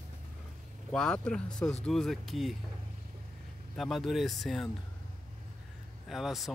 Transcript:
Quatro, essas duas aqui tá amadurecendo. Elas são